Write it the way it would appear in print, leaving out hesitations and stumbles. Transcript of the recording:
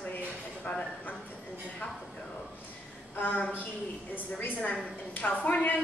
Away like about a month and a half ago. He is the reason I'm in California.